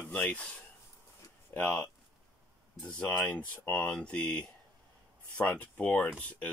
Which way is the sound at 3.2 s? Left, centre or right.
Left.